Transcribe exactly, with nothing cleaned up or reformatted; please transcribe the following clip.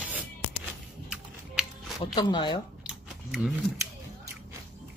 어떤가요? 음.